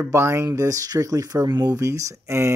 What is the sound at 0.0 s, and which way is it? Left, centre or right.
Speech, right.